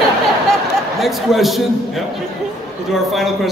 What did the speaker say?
Next question. Yep. We'll do our final question.